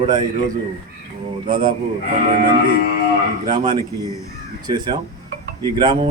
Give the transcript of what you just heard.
కూడా ఈరోజు దాదాపు 90 మంది ఈ గ్రామానికి ఇచ్చేసాం. ఈ గ్రామం.